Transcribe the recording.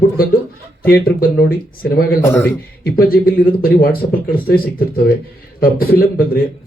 ಬಿಟ್ಟು ಬಂದು ಥಿಯೇಟ್ರಿಗೆ ಬಂದು ನೋಡಿ, ಸಿನಿಮಾಗಳನ್ನ ನೋಡಿ. 20 GB ಇರೋದು ಬರೀ ವಾಟ್ಸಪ್ಪಲ್ಲಿ ಕಳಿಸ್ತೇವೆ, ಸಿಗ್ತಿರ್ತವೆ. ಫಿಲಮ್ ಬಂದರೆ.